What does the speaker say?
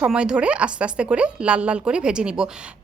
সময় ধরে আস্তে আস্তে করে লাল লাল করে ভেজে নিব।